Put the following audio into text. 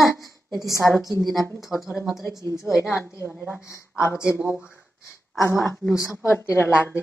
त्यति साह्रो किन्दिनँ पनि, थोरै थोरै मात्रै किन्छु होइन। अनि त्यही भनेर अब चाहिँ म अब आफ्नो सफरतिर लाग्दैछु।